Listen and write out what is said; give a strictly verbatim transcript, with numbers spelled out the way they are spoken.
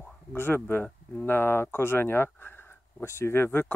Grzyby na korzeniach, właściwie